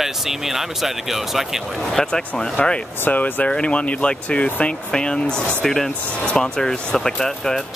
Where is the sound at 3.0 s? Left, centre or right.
Left; by 7.6 s centre.